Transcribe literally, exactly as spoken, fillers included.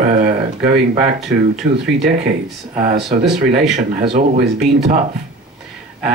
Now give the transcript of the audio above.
Uh, going back to two, three decades. Uh, so this relation has always been tough.